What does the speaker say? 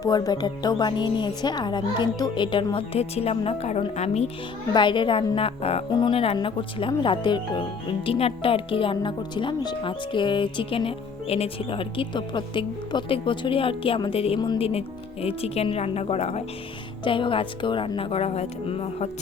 Poor ব্যাটারটাও বানিয়ে নিয়েছে। আর আমি কিন্তু এটার মধ্যে ছিলাম না, কারণ আমি বাইরে রান্না উনুনে রান্না করছিলাম, রাতের ডিনারটা আর কি রান্না করছিলাম। আজকে চিকেন এনেছিল আর কি, তো প্রত্যেক প্রত্যেক বছরই আর কি আমাদের এমন দিনে চিকেন রান্না করা হয়। যাই হোক, আজকেও রান্না করা হচ্ছে।